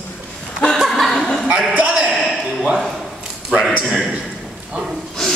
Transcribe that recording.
I've done it! You what? Writing teenagers.